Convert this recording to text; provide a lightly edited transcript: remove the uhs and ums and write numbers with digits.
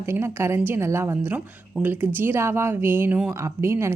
பார்த்திங்கன்னா கரைஞ்சி நல்லா வந்துடும். உங்களுக்கு ஜீராவாக வேணும் அப்படின்னு.